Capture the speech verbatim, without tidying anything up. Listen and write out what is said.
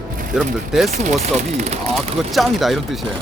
여러분들, That's what's up이 아, 그거 짱이다 이런 뜻이에요.